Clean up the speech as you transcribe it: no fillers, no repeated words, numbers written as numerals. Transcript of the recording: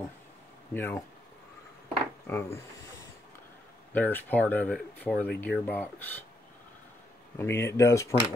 You know, there's part of it for the gearbox. I mean, it does print.